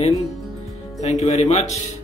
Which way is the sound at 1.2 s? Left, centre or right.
Left.